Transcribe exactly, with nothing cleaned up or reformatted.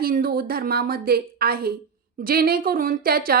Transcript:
हिंदू धर्मामध्ये आहे, जेणेकरून त्याच्या.